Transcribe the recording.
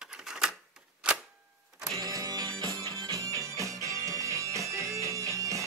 (no speech)